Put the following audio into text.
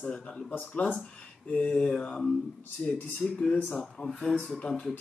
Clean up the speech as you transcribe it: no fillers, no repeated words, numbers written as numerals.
Dans les basses classes. Et c'est ici que ça prend fin cet entretien.